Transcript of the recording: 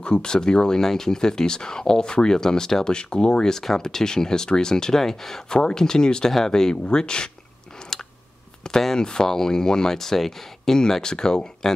Coupes of the early 1950s. All three of them established glorious competition histories, and today, Ferrari continues to have a rich fan following, one might say, in Mexico, and